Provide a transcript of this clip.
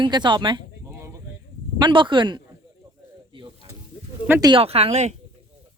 งกระสอบไหม มันบ่ขึ้น มันตีออกค้างเลย